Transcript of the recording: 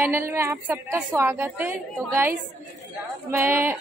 Channel में आप सबका स्वागत है। तो गाइस मैं